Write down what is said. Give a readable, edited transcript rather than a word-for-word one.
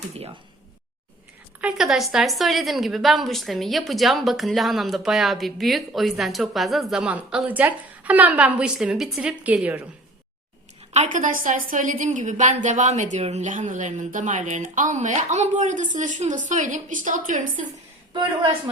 Gidiyor. Arkadaşlar, söylediğim gibi ben bu işlemi yapacağım. Bakın lahanam da bayağı bir büyük. O yüzden çok fazla zaman alacak. Hemen ben bu işlemi bitirip geliyorum. Arkadaşlar, söylediğim gibi ben devam ediyorum lahanalarımın damarlarını almaya. Ama bu arada size şunu da söyleyeyim. İşte atıyorum siz böyle uğraşmak